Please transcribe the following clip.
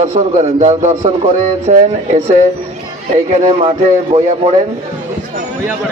দর্শন করেন, যারা দর্শন করেছেন এসে এইখানে মাঠে বইয়া পড়েন।